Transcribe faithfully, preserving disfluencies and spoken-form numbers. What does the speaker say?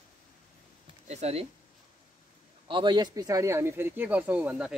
यसरी। अब यस पछाडि हामी फेरि के गर्छौँ भन्दाखेरि।